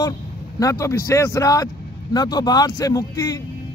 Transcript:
ना तो विशेष राज, ना तो बाढ़ से मुक्ति।